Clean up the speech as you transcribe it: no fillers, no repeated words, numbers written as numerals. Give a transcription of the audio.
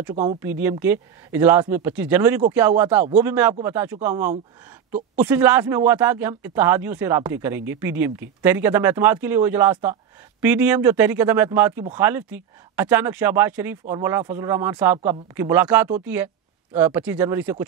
चुका हूँ। पीडीएम के इजलास में 25 जनवरी को क्या हुआ था वो भी मैं आपको बता चुका हुआ हूँ। तो उस इजलास में हुआ था कि हम इत्तेहादियों से राब्ते करेंगे पीडीएम के, तहरीक अदम एतमाद के लिए वो इजलास था। पीडीएम जो तहरीक अदम एतमाद की मुखालिफ थी, अचानक शहबाज शरीफ और मौलाना फ़ज़लुर रहमान साहब की मुलाकात होती है 25 जनवरी से कुछ।